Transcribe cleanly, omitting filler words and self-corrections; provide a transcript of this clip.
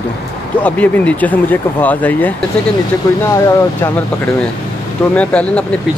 तो अभी अभी नीचे से मुझे एक आवाज़ आई है जैसे कि नीचे कोई ना जानवर पकड़े हुए हैं। तो मैं पहले ना अपने पीछे।